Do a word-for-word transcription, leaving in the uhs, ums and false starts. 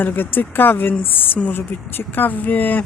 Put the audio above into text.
Energetyka, więc może być ciekawie.